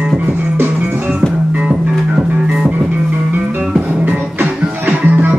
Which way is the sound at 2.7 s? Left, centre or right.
Right.